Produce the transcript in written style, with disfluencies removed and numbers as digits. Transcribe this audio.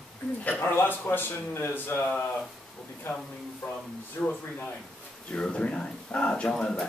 Our last question is will be coming from 039. 039. Ah, gentleman in the back.